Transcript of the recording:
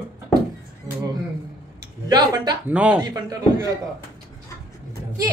या Fanta? No. ये Fanta हो गया था।